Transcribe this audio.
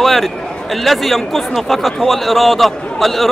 الموارد. الذي ينقصنا فقط هو الإرادة.